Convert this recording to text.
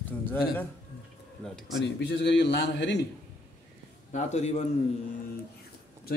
हुन्छ हैन। ल ठिक छ। अनि विशेष गरी यो लाँदाखेरि नि रातो रिबन।